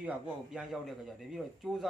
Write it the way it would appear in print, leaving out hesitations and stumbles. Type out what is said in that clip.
ကကိုယ့်ကိုပြန်ရောက်တဲ့အခါကျတပည့်တော်ကြိုးစ